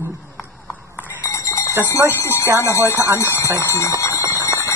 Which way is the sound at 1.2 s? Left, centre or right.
Left.